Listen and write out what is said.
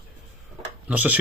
No sé si